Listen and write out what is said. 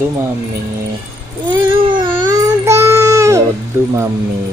Mummy, వద్దు mummy.